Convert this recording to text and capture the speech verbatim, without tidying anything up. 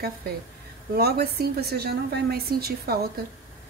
Café. Logo assim, você já não vai mais sentir falta.